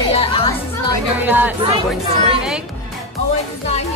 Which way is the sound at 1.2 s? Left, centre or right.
Centre.